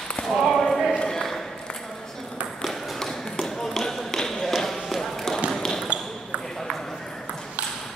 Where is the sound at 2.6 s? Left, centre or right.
Centre.